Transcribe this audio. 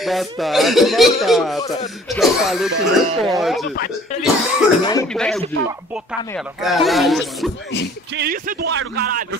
Batata, batata. Já falei que não pode. Não Me dá esse pode. Botar nela. Caralho. Que isso, Eduardo, caralho?